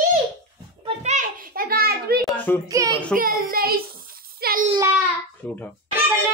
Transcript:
पता है एक आदमी के गले सल्ला। उठा।